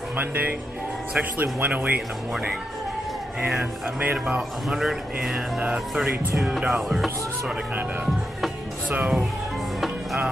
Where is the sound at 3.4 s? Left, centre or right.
Centre.